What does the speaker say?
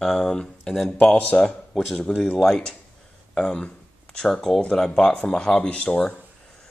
And then balsa, which is a really light charcoal that I bought from a hobby store.